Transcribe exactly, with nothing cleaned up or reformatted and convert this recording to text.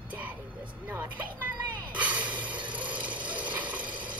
Daddy was not. Take my land!